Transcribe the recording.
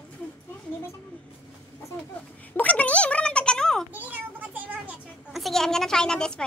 Bukad ba ni? Mura man tag kano. Dili na mo bukad sa imong sure ko. Oh, sige, I'm gonna try na this first.